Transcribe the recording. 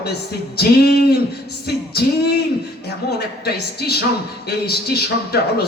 সিজ্জিন। সিজ্জিন এমন একটা স্টেশন, এই স্টেশনটা হলো